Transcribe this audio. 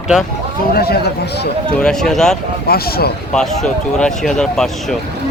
84,500। 84,500। 500, 84,500।